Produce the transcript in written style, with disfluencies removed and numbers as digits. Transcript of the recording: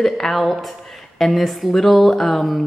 Out, and this little